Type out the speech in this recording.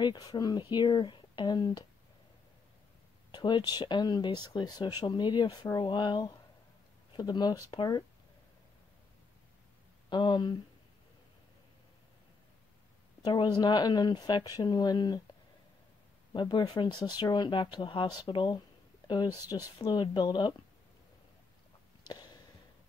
Break from here and Twitch and basically social media for a while, for the most part. There was not an infection when my boyfriend's sister went back to the hospital. It was just fluid buildup.